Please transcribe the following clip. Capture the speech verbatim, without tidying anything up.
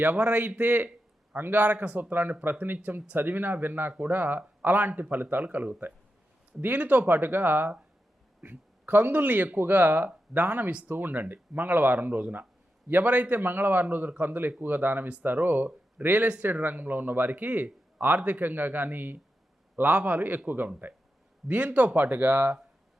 ఎవరైతే అంగారక సూత్రాన్ని ప్రతినిత్యం చదివినా విన్నా కూడా అలాంటి ఫలితాలు కలుగుతాయి. దీనితో పాటుగా కందుల్ని ఎక్కువగా దానం ఇస్తూ ఉండండి మంగళవారం రోజున. ఎవరైతే మంగళవారం రోజున కందులు ఎక్కువగా దానం ఇస్తారో రియల్ ఎస్టేట్ రంగంలో ఉన్న వారికి ఆర్థికంగా కానీ లాభాలు ఎక్కువగా ఉంటాయి. దీంతో పాటుగా.